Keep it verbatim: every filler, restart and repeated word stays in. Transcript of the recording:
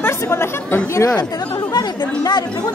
Verse con la gente, viene gente de otros lugares, de Linares.